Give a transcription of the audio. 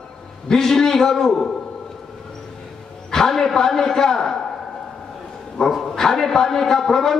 बिजुलीहरू, खानेपानीका प्रबन्ध।